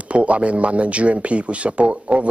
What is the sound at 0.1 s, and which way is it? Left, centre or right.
A man's voice, right.